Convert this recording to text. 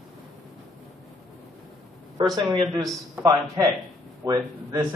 First thing we have to do is find k with this.